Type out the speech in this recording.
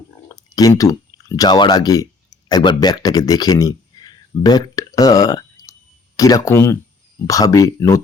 কিন্তু যাওয়ার আগে একবার ব্যাগটাকে দেখে নিই, ব্যাগটা কীরকমভাবে।